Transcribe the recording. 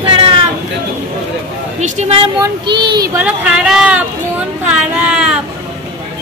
খারাপ মিষ্টি মায়ের মন কি বলো? খারাপ, মন খারাপ।